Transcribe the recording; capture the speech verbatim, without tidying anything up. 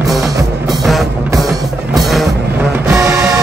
(no speech)